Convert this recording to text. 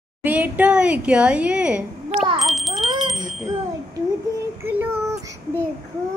बेटा है क्या ये? बाबा फोटो देख लो, देखो।